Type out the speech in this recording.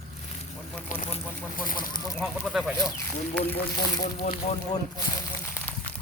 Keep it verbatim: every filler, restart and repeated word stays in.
บนบนบนบนบนบนบนบนบนห้องบนบนไปไฟเร็ว วนวนวนวนวนวนวนวน บนบนบนบน